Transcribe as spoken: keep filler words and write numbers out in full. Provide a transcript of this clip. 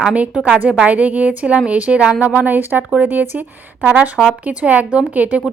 আমি একটু কাজে বাইরে গিয়েছিলাম, এসে রান্নাবান্না স্টার্ট করে দিয়েছি। তারা সব কিছু একদম কেটে কুটে।